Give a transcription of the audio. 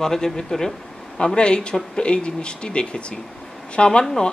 মহারাজের ভেতরেও আমরা এই ছোট্ট এই জিনিসটি দেখেছি। সামান্য।